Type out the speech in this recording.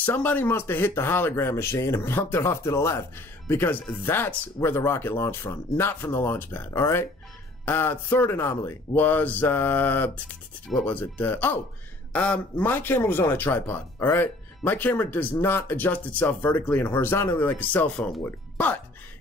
Somebody must have hit the hologram machine and bumped it off to the left, because that's where the rocket launched from, not from the launch pad, all right? Third anomaly was, what was it? My camera was on a tripod, all right? My camera does not adjust itself vertically and horizontally like a cell phone would. But